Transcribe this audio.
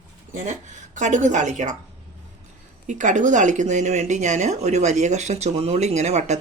ഞാൻ കടുക് താളിക്കണം. ഈ കടുക് താളിക്കുന്നതിന് വേണ്ടി ഞാൻ ഒരു വലിയ കഷ്ണം ചുമന്നുള്ളി ഇങ്ങനെ.